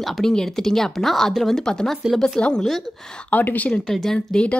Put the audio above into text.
அப்படிங்க எடுத்துட்டீங்க அப்படின்னா அதில் வந்து பார்த்தோம்னா சிலபஸில் உங்களுக்கு artificial intelligence, data.